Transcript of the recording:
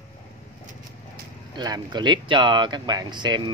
Làm clip cho các bạn xem.